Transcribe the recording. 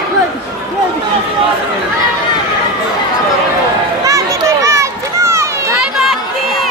Vai, Matti!